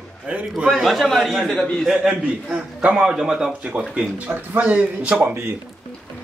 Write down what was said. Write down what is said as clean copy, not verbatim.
Acha malize kabisa. MB. Kama hao jamaa wataka kucheka watoke nje. Akitufanya hivi. Nishakwambia.